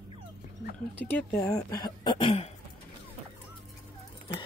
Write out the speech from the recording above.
I have to get that.